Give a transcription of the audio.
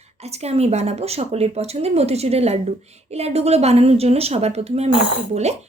আজকে আমি বানাবো সকলের পছন্দের মতিচুরের লাড্ডু। এই লাড্ডুগুলো বানানোর জন্য সবার প্রথমে আমি একটি বলে